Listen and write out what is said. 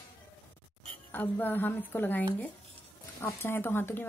अब हम इसको लगाएंगे। आप चाहें तो हाथों की